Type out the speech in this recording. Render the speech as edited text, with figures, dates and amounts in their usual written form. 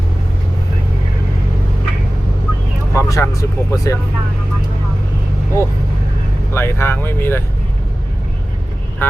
ความชัน 16%โอ้ ไหลทางไม่มีเลย